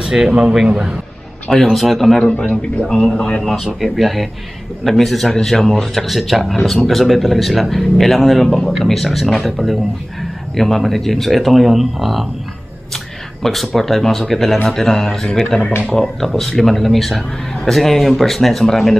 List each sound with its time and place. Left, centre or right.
0.0 s speech: centre
1.5 s a man's voice: centre
2.2 s a man's voice: left
3.4 s a man's voice: centre
12.9 s a sound: centre
13.7 s a man's voice: centre